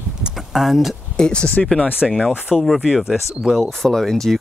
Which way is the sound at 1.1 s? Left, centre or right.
Centre.